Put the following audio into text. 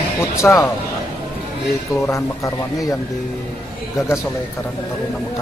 Futsal di Kelurahan Mekarwangi yang digagas oleh Karang Taruna Mekar.